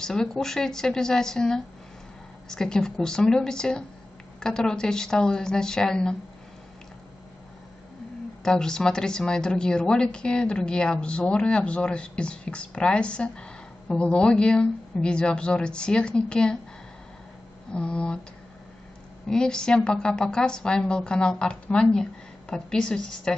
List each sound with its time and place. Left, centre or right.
0.0 s a woman's voice: centre
8.5 s a woman's voice: centre
17.7 s a woman's voice: centre
19.2 s a woman's voice: centre